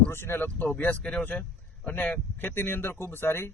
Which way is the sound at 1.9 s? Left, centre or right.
Left.